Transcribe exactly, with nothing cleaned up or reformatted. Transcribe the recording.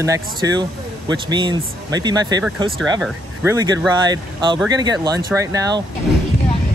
The next two, which means might be my favorite coaster ever. Really good ride. Uh, we're gonna get lunch right now.